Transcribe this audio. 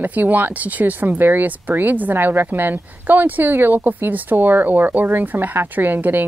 If you want to choose from various breeds, then I would recommend going to your local feed store or ordering from a hatchery and getting